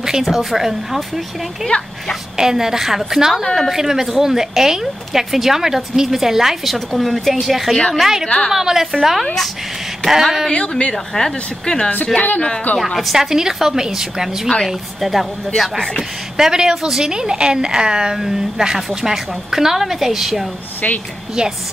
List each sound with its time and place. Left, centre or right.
0.0 s a woman's voice: centre
9.2 s a woman's voice: centre
10.5 s a woman's voice: centre
12.2 s speech: left
12.7 s a woman's voice: centre
21.4 s a woman's voice: centre